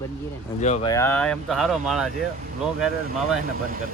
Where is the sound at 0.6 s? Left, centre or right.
Centre.